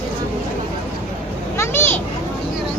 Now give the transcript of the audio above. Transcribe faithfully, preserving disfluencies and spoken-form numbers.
Mummy.